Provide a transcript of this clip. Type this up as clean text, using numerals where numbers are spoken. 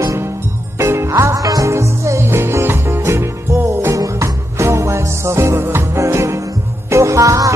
I've got to say, oh, how I suffer. Oh, how.